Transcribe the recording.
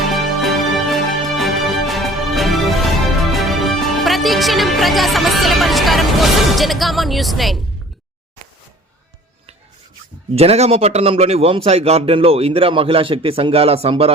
ప్రతిక్షణం ప్రజా సమస్యల పరిష్కారం కోసం జనగామ న్యూస్ 9. జనగామ పట్టణంలోని ఓం సాయి గార్డెన్లో ఇందిరా మహిళా శక్తి సంఘాల సంబరాలు.